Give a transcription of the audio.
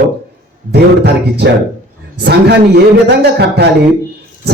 దేవుడు తనకిచ్చాడు. సంఘాన్ని ఏ విధంగా కట్టాలి?